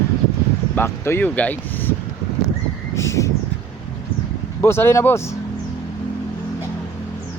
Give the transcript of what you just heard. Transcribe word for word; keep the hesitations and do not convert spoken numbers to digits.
Back to you guys. Boss, alin na boss?